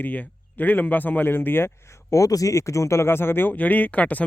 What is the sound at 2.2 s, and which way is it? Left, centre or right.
A man's voice, left.